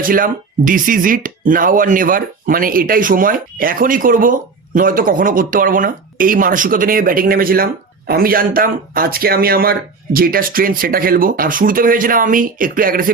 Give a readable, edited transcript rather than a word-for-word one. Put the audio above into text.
ছিলাম, this is it, now or never, মানে এটাই সময়, এখনই করব, নয়তো কখনো করতে পারবো না। এই মানসিকতা নিয়ে ব্যাটিং নেমেছিলাম। আমি জানতাম আজকে আমি আমার যেটা স্ট্রেংথ সেটা খেলবো। আর শুরুতে ভেবেছিলাম আমি একটু অ্যাগ্রেসিভ।